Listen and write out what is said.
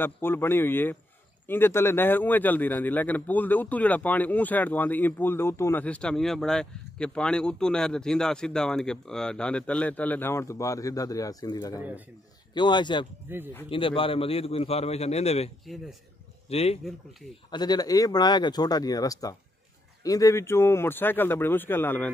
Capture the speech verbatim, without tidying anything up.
पुल बनी हुई है, इंदे तले नहर उवें चलदी रहंदी, लेकिन पुल दे उत्तू जेड़ा पानी ऊं साइड तो आंदी, ई पुल दे उत्तू ना सिस्टम इवें बनाए कि पानी उत्तू नहर दे थींदा सीधा वन के ढांदे तले तले ढावण तो बाद सीधा दरिया सिंधी लगा। क्यों हाजी साहब? जी जी। इंदे बारे मजीद कोई इन्फॉर्मेशन देंदे वे? जी नहीं सर। जी बिल्कुल ठीक। अच्छा, जेड़ा ए बनाया गया छोटा जिहा रस्ता, इंदे विचों मोटरसाइकिल दा बड़ी मुश्किल नाल।